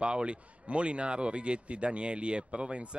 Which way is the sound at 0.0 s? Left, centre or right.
Right.